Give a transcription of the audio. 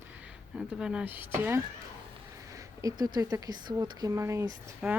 Na 12. I tutaj takie słodkie maleństwa.